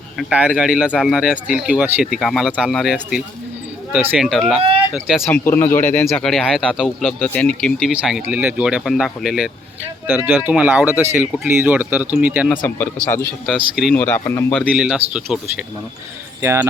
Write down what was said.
आणि टायर गाडीला चालणारे असतील किंवा शेतीकामाला चालणारे असतील तर सेंटरला, तर त्या संपूर्ण जोड्या त्यांच्याकडे आहेत आता उपलब्ध. त्यांनी किमती बी सांगितलेल्या आहेत, जोड्या पण दाखवलेल्या आहेत. तर जर तुम्हाला आवडत असेल कुठलीही जोड, तर तुम्ही त्यांना संपर्क साधू शकता. स्क्रीनवर आपण नंबर दिलेला असतो छोटू शेठ म्हणून त्या.